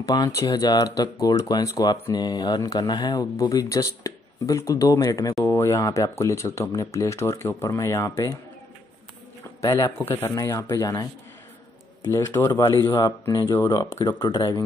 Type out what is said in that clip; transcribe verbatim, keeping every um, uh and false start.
पाँच छः हज़ार तक गोल्ड कॉइन्स को आपने अर्न करना है, वो भी जस्ट बिल्कुल दो मिनट में। तो यहाँ पे आपको ले चलता हूँ अपने प्ले स्टोर के ऊपर। मैं यहाँ पे पहले आपको क्या करना है, यहाँ पे जाना है प्ले स्टोर वाली जो आपने जो आपकी डॉक्टर ड्राइविंग।